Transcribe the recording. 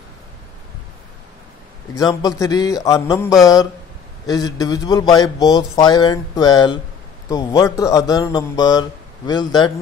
Example 3, a number is divisible by both 5 and 12, तो what other number will that